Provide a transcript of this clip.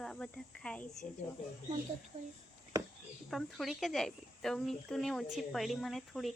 આ બધા ખાય છે જો. મને તો થોડી. પણ થોડીક જ આવી તો મીતુને ઓછી પડી, મને થોડીક.